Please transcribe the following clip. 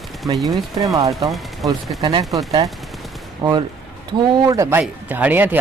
मैं यूं ही स्प्रे मारता हूँ और उसके कनेक्ट होता है और थोड़ा भाई झाड़ियाँ थी।